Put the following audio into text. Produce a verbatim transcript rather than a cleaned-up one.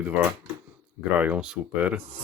Dwa grają super.